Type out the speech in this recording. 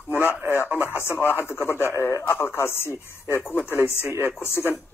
Muna Cumar Xasan oo ah hadda gabadha aqalkaasi ku matalaysay kursigan.